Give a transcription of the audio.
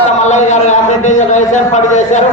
మల్లయ్య గారు 50 కేజీల రైస్ ఏర్పాటు చేశారు.